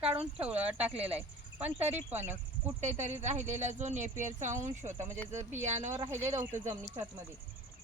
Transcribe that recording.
काढून टाकलेला आहे. पण तरी पण कुठेतरी राहिलेला जो नेपियरचा अंश होता, म्हणजे जो बियाणं राहिलेलं होतं जमिनीच्या आतमध्ये.